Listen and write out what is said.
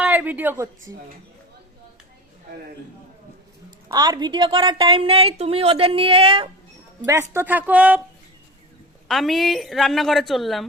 Video করছি, আর video করার time নেই, তুমি ওদের নিয়ে ব্যস্ত থাকো, আমি রান্নাঘরে চললাম।